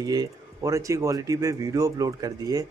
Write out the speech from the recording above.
दिए और अच्छी क्वालिटी पे वीडियो अपलोड कर दिए।